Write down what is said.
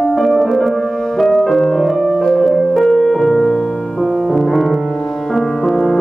(no speech)